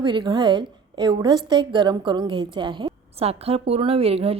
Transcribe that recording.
विरघळेल एवढंच ते गरम करून घ्यायचे आहे. साखर पूर्ण विरघळली.